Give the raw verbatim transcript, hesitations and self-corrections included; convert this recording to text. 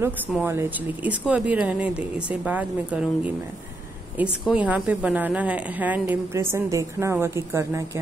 लोग small H लिख, इसको अभी रहने दे, इसे बाद में करूंगी मैं। इसको यहाँ पे बनाना है, हैंड इम्प्रेशन देखना होगा कि करना क्या।